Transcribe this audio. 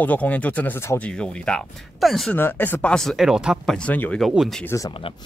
后座空间就真的是超级宇宙无敌大。但是呢，S80L 它本身有一个问题是什么呢？